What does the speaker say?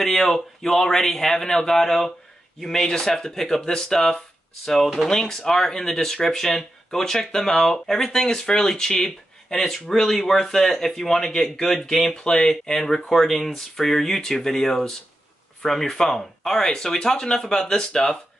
Video, you already have an Elgato, you may just have to pick up this stuff. So the links are in the description. Go check them out. Everything is fairly cheap, and it's really worth it if you want to get good gameplay and recordings for your YouTube videos from your phone. Alright, so we talked enough about this stuff.